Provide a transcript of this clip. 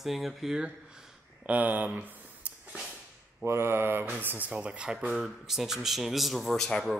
Thing up here. What is this thing's called? Like hyper extension machine. This is reverse hyper.